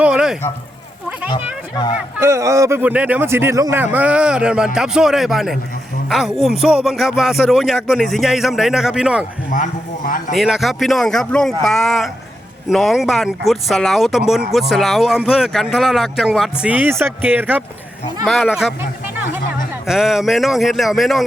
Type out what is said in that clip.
เลย ครับ เออเออไปบุญเนี่ยเดี๋ยวมันสิดิ้นลงน้ำเออเดี๋ยวมันจับโซ่ได้บานเนี่ยเอาอุ้มโซ่บังคับว่าสะโดยักษ์ตัวนี้สิใหญ่ส่ำใดนะครับพี่น้อง ผู้หมานผู้หมาน นี่แหละครับพี่น้องครับล่องปลาหนองบ้านกุดสะเหลาตำบลกุดสะเหลาอำเภอกันทรลักษ์จังหวัดศรีสะเกษครับ มาแล้วครับ แม่น้องเฮ็ดแล้ว เออแม่น้องเฮ็ดแล้วแม่น้อง